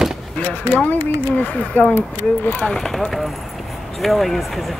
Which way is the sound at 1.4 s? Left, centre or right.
Left.